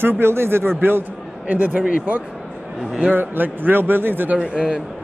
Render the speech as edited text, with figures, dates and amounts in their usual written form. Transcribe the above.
True buildings that were built in that very epoch. They're like real buildings that are.